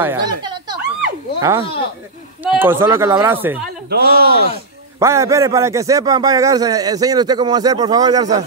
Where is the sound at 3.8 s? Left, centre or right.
Right.